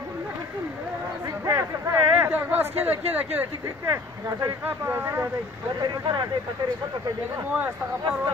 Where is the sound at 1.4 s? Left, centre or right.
Right.